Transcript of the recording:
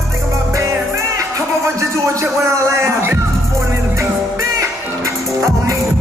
Think about bands. Hop off a jet to a jet when I land. My bitch too foreign in the beast. I don't need.